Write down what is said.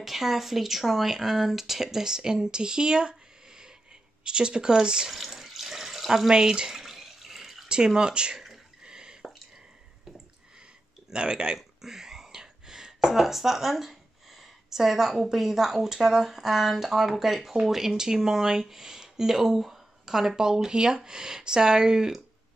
Carefully try and tip this into here. It's just because I've made too much. There we go. So that's that then. So that will be that all together, and I will get it poured into my little kind of bowl here. So